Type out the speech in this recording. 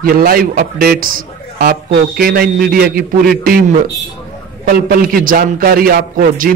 ये live updates आपको K9 media की पूरी टीम पल पल की जानकारी आपको जींद।